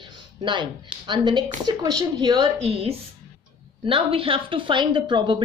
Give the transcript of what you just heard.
9. And the next question here is, now we have to find the probability.